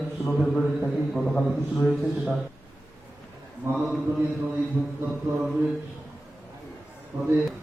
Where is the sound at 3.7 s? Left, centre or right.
Right.